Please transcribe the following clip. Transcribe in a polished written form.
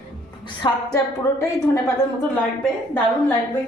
স্বাদটা পুরোটাই ধনে পাতার মতো লাগবে, দারুণ লাগবে।